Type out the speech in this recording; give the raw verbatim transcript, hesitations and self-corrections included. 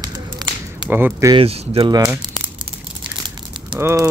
बहुत तेज जल रहा है। ओ।